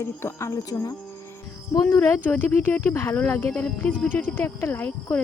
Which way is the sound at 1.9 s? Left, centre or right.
Left.